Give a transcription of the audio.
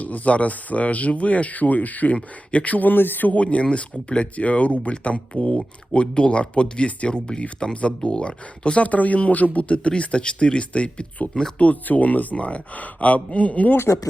Зараз живе, що їм, якщо вони сьогодні не скуплять рубль там по ой, долар по 200 рублів там за долар, то завтра він може бути 300, 400 і 500. Ніхто цього не знає. А можна.